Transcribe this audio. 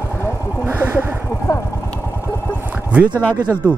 वे चला के चल तू।